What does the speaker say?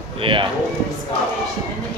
Yeah.